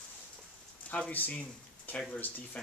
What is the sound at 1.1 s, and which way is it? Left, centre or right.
Speech, left.